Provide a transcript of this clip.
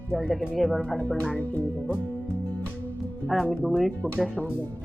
জলটাকে দিয়ে এবার ভালো করে নাড়িয়ে চিড়িয়ে দেবো। আর আমি 2 মিনিট ফুটে সময় দেবো।